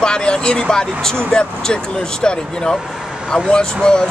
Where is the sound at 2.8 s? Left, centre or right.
Centre.